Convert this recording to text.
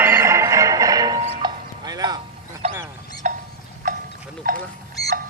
ไปแล้ว สนุกแล้วล่ะ